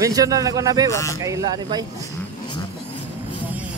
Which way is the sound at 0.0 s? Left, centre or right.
Centre.